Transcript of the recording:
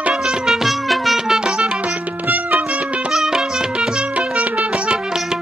(no speech)